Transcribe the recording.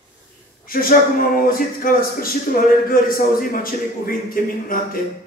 Și așa cum am auzit ca la sfârșitul alergării să auzim acele cuvinte minunate.